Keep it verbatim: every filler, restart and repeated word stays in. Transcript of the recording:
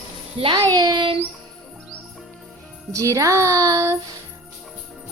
Lion, giraffe.